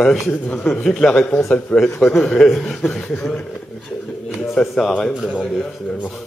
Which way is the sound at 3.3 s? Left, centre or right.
Centre.